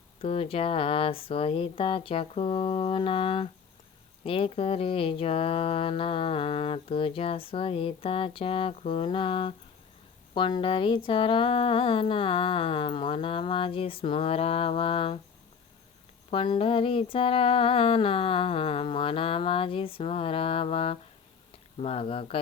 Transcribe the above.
तुझ्या स्वहिताच्या खुना एक रे जना, तुझ्या स्वहिताच्या खुना. पंढरीचा राणा मना माझी स्मरावा, पंढरीचा राणा मना माझी स्मरावा. माग.